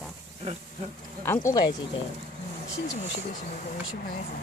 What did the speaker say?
안고 가야지 이제. 신지 모시듯이 모시고 가야지.